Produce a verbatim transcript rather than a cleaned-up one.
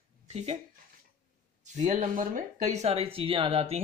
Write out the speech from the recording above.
ठीक है, real number में कई सारी चीजें आ जाती हैं।